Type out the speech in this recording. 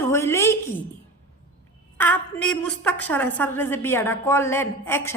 হইলেই কি আপনি মুস্তাক স্যারের যে বিয়াটা করলেন, একসাথে।